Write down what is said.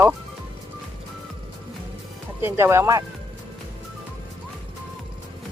ชัดเจนจะแววมาก